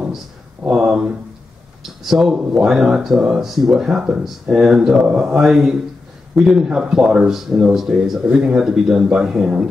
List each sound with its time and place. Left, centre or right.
0.7 s speech: centre